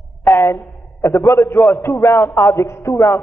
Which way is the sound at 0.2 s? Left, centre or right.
Left.